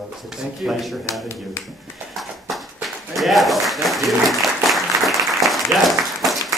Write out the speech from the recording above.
It's a pleasure having you. Yes, thank you. Yes.